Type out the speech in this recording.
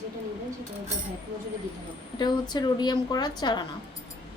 যেটা নেবেন সেটার উপর ভ্যাট মজুরি দিতে হবে। এটা হচ্ছে রোডিয়াম করা 4 আনা।